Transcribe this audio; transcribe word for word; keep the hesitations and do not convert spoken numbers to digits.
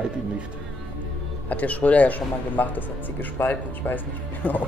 Ihn nicht. Hat der Schröder ja schon mal gemacht, das hat sie gespalten. Ich weiß nicht, ob